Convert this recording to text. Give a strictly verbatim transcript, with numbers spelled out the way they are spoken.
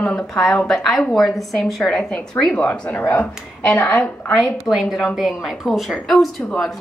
On the pile, but I wore the same shirt, I think, three vlogs in a row, and I, I blamed it on being my pool shirt. It was two vlogs.